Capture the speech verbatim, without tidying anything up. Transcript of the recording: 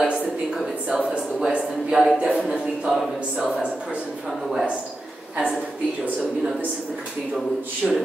Likes to think of itself as the West, and Bialik definitely thought of himself as a person from the West, has a cathedral. So, you know, this is the cathedral which should have